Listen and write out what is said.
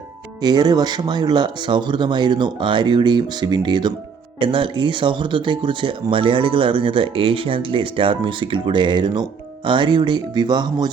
ഏറെ വർഷമായുള്ള സൗഹൃദമായിരുന്നു ആര്യയുടെയും സിബിന്റേതും. എന്നാൽ ഈ സൗഹൃദത്തെക്കുറിച്ച് മലയാളികൾ അറിഞ്ഞത് ഏഷ്യാനെറ്റിലെ സ്റ്റാർ മ്യൂസിക്കിൽ കൂടെയായിരുന്നു. ആര്യയുടെ വിവാഹമോചന.